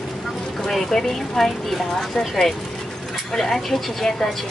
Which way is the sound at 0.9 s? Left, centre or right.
Centre.